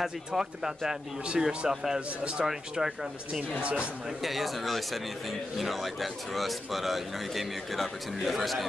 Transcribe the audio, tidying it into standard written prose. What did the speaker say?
Has he talked about that, and do you see yourself as a starting striker on this team consistently? Yeah, he hasn't really said anything, like that to us, but he gave me a good opportunity the first game.